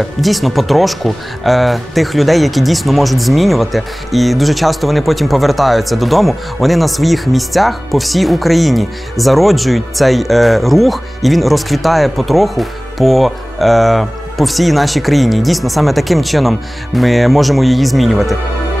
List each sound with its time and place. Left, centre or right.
0.2 s speech: centre